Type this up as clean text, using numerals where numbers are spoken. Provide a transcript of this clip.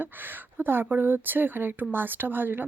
তো তারপরে হচ্ছে এখানে একটু মাছটা ভাজলাম।